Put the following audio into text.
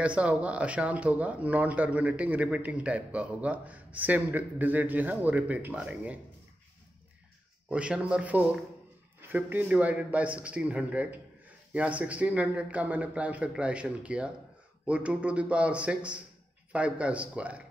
कैसा होगा? अशांत होगा, non terminating repeating type का होगा, सेम डिजिट जो है वो रिपीट मारेंगे। Question number 4, 15 divided by 1600। यहाँ 1600 का मैंने प्राइम फैक्टराइजेशन किया, वो 2 to the power 6 5 का स्क्वायर।